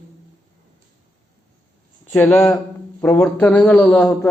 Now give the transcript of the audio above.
ചില പ്രവർത്തനങ്ങൾ അല്ലാഹു.